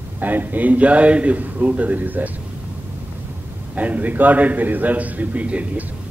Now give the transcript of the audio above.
And enjoyed the fruit of the result and recorded the results repeatedly.